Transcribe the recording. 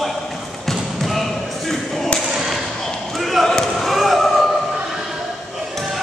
Put it up! Put it up!